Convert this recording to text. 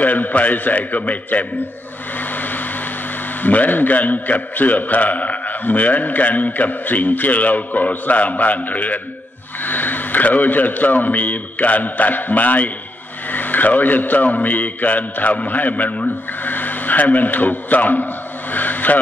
กินไปใส่ก็ไม่เต็ม เหมือนกันกับเสื้อผ้าเหมือนกันกับสิ่งที่เราก่อสร้างบ้านเรือน เขาจะต้องมีการตัดไม้ เขาจะต้องมีการทำให้มันถูกต้อง ถ้า